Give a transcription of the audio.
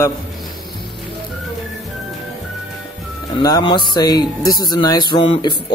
And I must say, this is a nice room. If